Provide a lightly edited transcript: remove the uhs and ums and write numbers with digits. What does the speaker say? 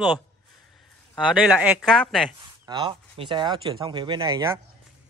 Rồi. Đây là e-cab này. Đó, mình sẽ chuyển sang phía bên này nhá.